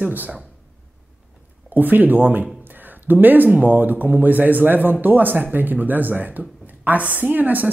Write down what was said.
Do céu. O Filho do Homem, do mesmo modo como Moisés levantou a serpente no deserto, assim é necessário.